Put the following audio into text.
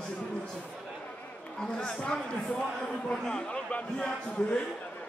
Responsibility. And I stand before everybody here today.